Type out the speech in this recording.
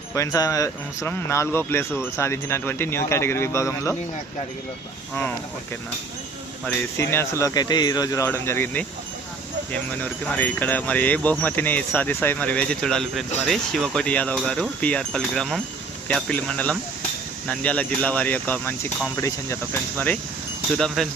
పోయిన సంవత్సరం 4వ ప్లేస్ సాధించినటువంటి న్యూ కేటగిరీ విభాగంలో. ఓకేనా. మరి సీనియర్స్లోకి అయితే ఈరోజు రావడం జరిగింది ఎమ్మిగనూరుకి. మరి ఇక్కడ మరి ఏ బహుమతిని సాధిస్తాయి మరి వేచి చూడాలి ఫ్రెండ్స్. మరి శివకోటి యాదవ్ గారు, పిఆర్పల్లి గ్రామం, ప్యాపిలి మండలం, నంద్యాల జిల్లా వారి యొక్క మంచి కాంపిటీషన్ జత ఫ్రెండ్స్. మరి చూద్దాం ఫ్రెండ్స్.